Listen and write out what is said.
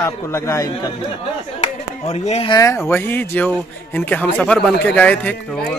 आपको लग रहा है इनका जीवन? और ये है वही जो इनके हमसफर बन के गए थे। तो।